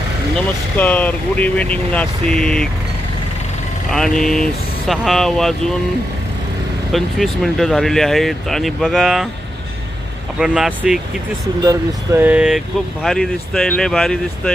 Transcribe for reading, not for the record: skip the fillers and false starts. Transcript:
नमस्कार, good evening Nashik. आणि 6 वाजून 25 मिनटं झालेली आहेत आणि बघा, आपलं नाशिक किती सुंदर दिसतंय. खूप भारी दिसतंय, लय भारी दिसतंय.